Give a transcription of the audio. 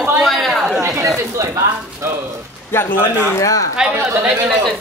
กล้วยอ่ะ ได้มีอะไรสวยๆบ้าง อยากรู้อันนี้อ่ะ ให้ไปเถอะจะได้มีอะไร